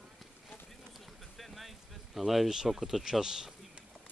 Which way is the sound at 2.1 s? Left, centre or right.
Centre.